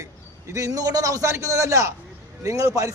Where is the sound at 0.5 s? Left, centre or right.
Right.